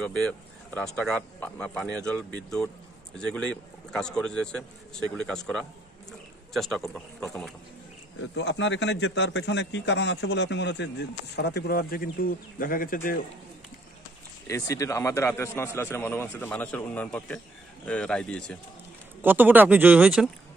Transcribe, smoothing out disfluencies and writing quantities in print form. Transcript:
যেভাবে রাস্তাঘাট, পানীয় জল, বিদ্যুৎ যেগুলি কাজ করে যেছে সেগুলি কাজ করা চেষ্টা করব প্রথমত। তো আপনার এখানে জেতার পেছনে কি কারণ আছে বলে আপনি মনে হচ্ছে? যে সারা ত্রিপুরা রাজ্যে কিন্তু দেখা গেছে যে এই সিটের আমাদের 28 নং শিলাছড়ি মনোবংশিত মানুষের উন্নয়ন পক্ষে রায় দিয়েছে। কত ভোটে আপনি জয়ী হয়েছেন?